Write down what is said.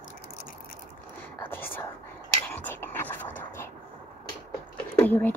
Okay, so I'm gonna take another photo, okay? Are you ready?